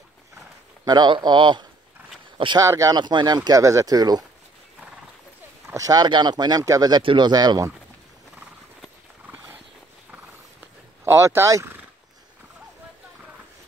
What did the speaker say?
Mert a sárgának majd nem kell vezetőló. A sárgának majd nem kell vezetőló, az el van. Altáj.